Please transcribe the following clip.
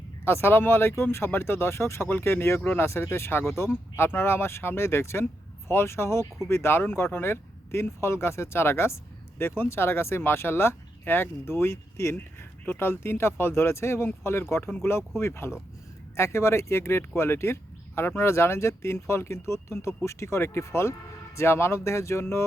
আসসালামু আলাইকুম সম্মানিত দর্শক, সকলকে নিয়োগ্রো নার্সারিতে স্বাগতম। আপনারা আমার সামনেই দেখছেন ফলসহ খুবই দারুণ গঠনের তিন ফল গাছের চারা গাছ। দেখুন চারা গাছে মাশাআল্লাহ 1, 2, 3, টোটাল তিনটা ফল ধরেছে এবং ফলের গঠনগুলোও খুবই ভালো, একেবারে এ গ্রেড কোয়ালিটির। আর আপনারা জানেন যে তিন ফল কিন্তু অত্যন্ত পুষ্টিকর একটি ফল, যা মানবদেহের জন্য।